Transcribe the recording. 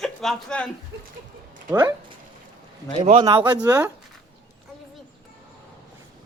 वापसान. होय. ए भाऊ, नाव काय तुझं?